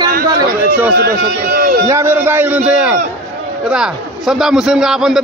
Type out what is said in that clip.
180 यहाँ मेरो दाइ हुनुहुन्छ यहाँ यता सद्दाम हुसेनको आफन्त।